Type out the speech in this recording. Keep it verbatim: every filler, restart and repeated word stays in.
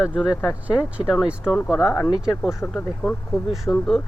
জুড়ে থাকছে ছিটানো স্টোন করা। আর নিচের পোর্শনটা দেখুন, খুবই সুন্দর।